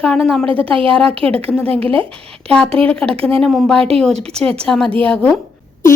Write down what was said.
ആണ് നമ്മളിത് തയ്യാറാക്കി എടുക്കുന്നതെങ്കിൽ രാത്രിയിൽ കിടക്കുന്നതിന് മുമ്പായിട്ട് യോജിപ്പിച്ച് വെച്ചാൽ മതിയാകും.